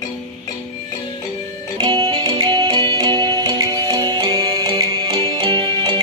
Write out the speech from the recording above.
(no speech)